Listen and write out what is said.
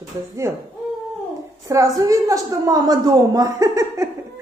Что-то сделал. Сразу видно, что мама дома.